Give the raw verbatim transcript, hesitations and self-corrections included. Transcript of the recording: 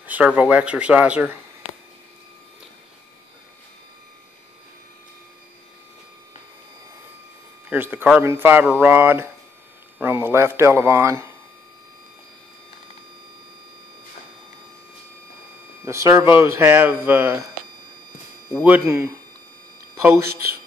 Servo exerciser. Here's the carbon fiber rod. We're on the left elevon. The servos have uh, wooden posts.